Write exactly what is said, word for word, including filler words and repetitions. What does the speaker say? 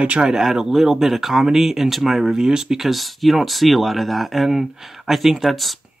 I try to add a little bit of comedy into my reviews because you don't see a lot of that, and I think that's